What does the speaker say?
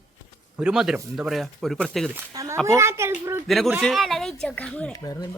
ഒരു മധുരം, എന്താ പറയുക, ഒരു പ്രത്യേകത. അപ്പോൾ ഇതിനെക്കുറിച്ച് വേറെ എന്തെങ്കിലും.